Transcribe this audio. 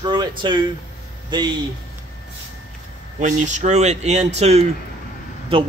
When you screw it into the